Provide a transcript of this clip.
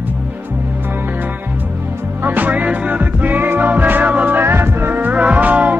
I'm praying to the King on the everlasting throne.